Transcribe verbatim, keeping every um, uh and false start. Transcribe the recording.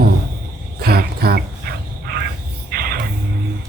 ครับครับ อืม